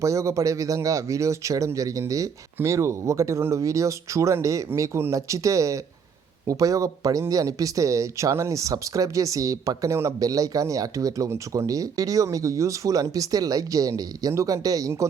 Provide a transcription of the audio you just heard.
ఉపయోగపడే విధంగా వీడియోస్ చేయడం జరిగింది. మీరు ఒకటి రెండు వీడియోస్ చూడండి. మీకు నచ్చితే, ఉపయోగపడింది అనిపిస్తే ఛానల్ని సబ్స్క్రైబ్ చేసి పక్కనే ఉన్న బెల్ ఐకాన్ని యాక్టివేట్లో ఉంచుకోండి. వీడియో మీకు యూస్ఫుల్ అనిపిస్తే లైక్ చేయండి. ఎందుకంటే ఇంకొ.